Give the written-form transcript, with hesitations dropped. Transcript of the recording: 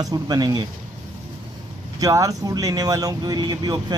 Suit बनेंगे। 4 suit लेने वालों के लिए भी ऑप्शन।